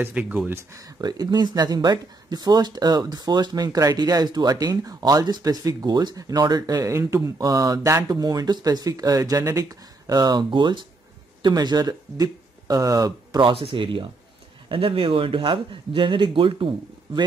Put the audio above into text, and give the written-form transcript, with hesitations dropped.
Specific goals. It means nothing but the first main criteria is to attain all the specific goals in order than to move into specific generic goals to measure the process area. And then we are going to have generic goal 2, where